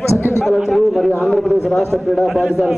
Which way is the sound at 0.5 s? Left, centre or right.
Centre.